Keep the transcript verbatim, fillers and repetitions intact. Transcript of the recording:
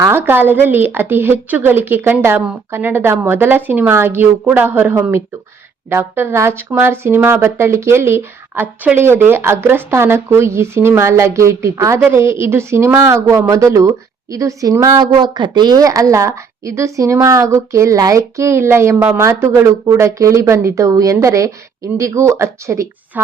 ಆ ಕಾಲದಲ್ಲಿ ಅತಿ ಹೆಚ್ಚು ಗಳಿಕೆ ಕಂಡ ಕನ್ನಡದ ಮೊದಲ ಸಿನಿಮಾ ಆಗಿಯೂ ಕೂಡ ಹೊರಹೊಮ್ಮಿತ್ತು. ಡಾಕ್ಟರ್ ರಾಜ್ಕುಮಾರ್ ಸಿನಿಮಾ ಬತ್ತಳಿಕೆಯಲ್ಲಿ ಅಚ್ಚಳಿಯದೆ ಅಗ್ರಸ್ಥಾನಕ್ಕೂ ಈ ಸಿನಿಮಾ ಲಗ್ಗೆ ಇಟ್ಟಿತು. ಆದರೆ ಇದು ಸಿನಿಮಾ ಆಗುವ ಮೊದಲು ಇದು ಸಿನಿಮಾ ಆಗುವ ಕಥೆಯೇ ಅಲ್ಲ, ಇದು ಸಿನಿಮಾ ಆಗೋಕೆ ಲಾಯಕ್ಕೇ ಇಲ್ಲ ಎಂಬ ಮಾತುಗಳು ಕೂಡ ಕೇಳಿಬಂದಿದ್ದವು ಎಂದರೆ ಇಂದಿಗೂ ಅಚ್ಚರಿ.